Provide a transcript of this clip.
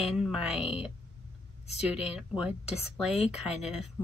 My student would display kind of